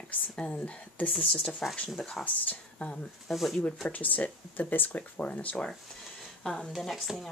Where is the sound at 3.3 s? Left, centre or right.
Centre.